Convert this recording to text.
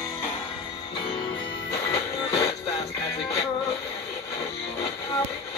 As fast as it can.